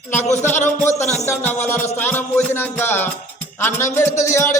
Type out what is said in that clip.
నాకు స్నానం పోతానంట వాళ్ళ స్నానం పోసినాక అన్నం పెడుతుంది. ఆడ.